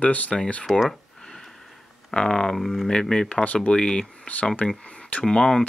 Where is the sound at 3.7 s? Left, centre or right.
Left.